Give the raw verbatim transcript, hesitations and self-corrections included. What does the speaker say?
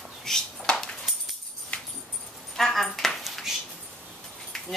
Uh-uh.